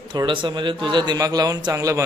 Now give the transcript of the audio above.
थोडंसं म्हणजे तुझा दिमाग लावून चांगलं.